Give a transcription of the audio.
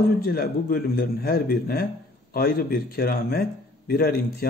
Zülcelal bu bölümlerin her birine ayrı bir keramet, birer imtiyaz.